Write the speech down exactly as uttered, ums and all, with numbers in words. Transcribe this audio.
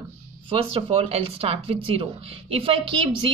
First of all, I'll start with zero. If I keep zero